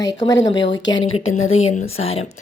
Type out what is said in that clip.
മയക്കുമരുന്ന് ഉപയോഗിക്കാനും കിട്ടുന്നത് എന്ന് സാരം.